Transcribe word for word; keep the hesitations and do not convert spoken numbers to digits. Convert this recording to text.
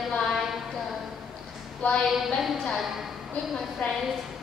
Like uh, play badminton with my friends.